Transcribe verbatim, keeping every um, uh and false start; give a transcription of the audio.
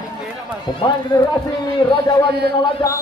Pemain generasi Raja Wali dengan lancang.